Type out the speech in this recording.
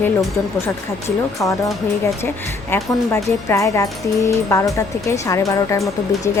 লোকজন প্রসাদ খাচ্ছিল, খাওয়া দাওয়া হয়ে গেছে। এখন বাজে প্রায় রাত্রি 12টা থেকে 12:30টার মতো বেজে।